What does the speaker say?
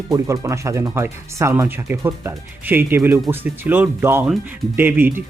পরিকল্পনা সাজানো হয় সালমান শাহকে হত্যার। সেই টেবিলে উপস্থিত ছিল ডন ডেভিড।